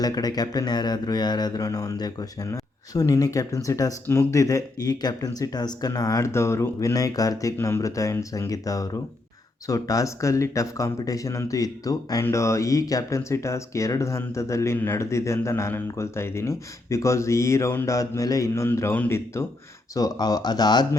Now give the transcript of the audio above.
ಎಲ್ಲ ಕಡೆ ಕ್ಯಾಪ್ಟನ್ ಯಾರಾದರೂ ಯಾರಾದರೂ ಅನ್ನೋ ಒಂದೇ ಕ್ವಶನ್. ಸೊ ನಿನ್ನೆ ಕ್ಯಾಪ್ಟನ್ಸಿ ಟಾಸ್ಕ್ ಮುಗ್ದಿದೆ. ಈ ಕ್ಯಾಪ್ಟನ್ಸಿ ಟಾಸ್ಕನ್ನು ಆಡಿದವರು ವಿನಯ್, ಕಾರ್ತಿಕ್, ನಮ್ರತಾ ಆ್ಯಂಡ್ ಸಂಗೀತ ಅವರು. ಸೊ ಟಾಸ್ಕಲ್ಲಿ ಟಫ್ ಕಾಂಪಿಟೇಷನ್ ಅಂತೂ ಇತ್ತು. ಆ್ಯಂಡ್ ಈ ಕ್ಯಾಪ್ಟನ್ಸಿ ಟಾಸ್ಕ್ ಎರಡು ಹಂತದಲ್ಲಿ ನಡೆದಿದೆ ಅಂತ ನಾನು ಅಂದ್ಕೊಳ್ತಾ ಇದ್ದೀನಿ. Because ಈ ರೌಂಡ್ ಆದಮೇಲೆ ಇನ್ನೊಂದು ರೌಂಡ್ ಇತ್ತು. ಸೊ ಅದಾದಮೇಲೆ.